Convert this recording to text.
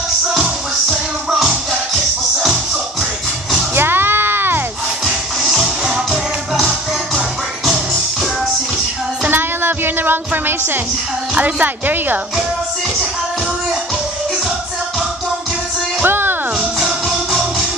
Yes! Sanaya Love, you're in the wrong formation. Other side, there you go. Boom.